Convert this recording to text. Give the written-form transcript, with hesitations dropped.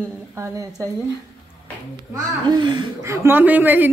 आने चाहिए। मम्मी मेरी।